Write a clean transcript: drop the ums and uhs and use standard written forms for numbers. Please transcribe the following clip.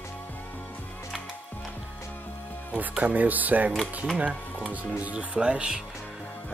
Vou ficar meio cego aqui, né? Com as luzes do flash.